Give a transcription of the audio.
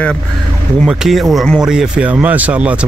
وما كاين وعموريه فيها ما شاء الله.